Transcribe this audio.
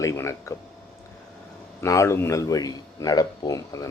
வணக்கம். நாளும் நல்வழி நடப்போம் அதன்.